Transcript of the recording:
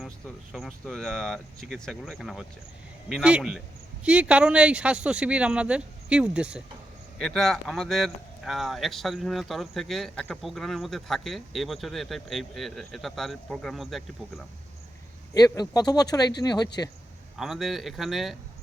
সমস্ত চিকিৎসাগুলো এখানে হচ্ছে বিনামূল্যে। কি কারণে এই স্বাস্থ্য শিবির আপনাদের, কি উদ্দেশ্যে? এটা আমাদের এক্স সার্ভিসম্যানের তরফ থেকে একটা প্রোগ্রামের মধ্যে থাকে। এই বছরে এটা তার প্রোগ্রামের মধ্যে একটি প্রোগ্রাম। কত বছর এইটি নিয়ে হচ্ছে? আমাদের এখানে।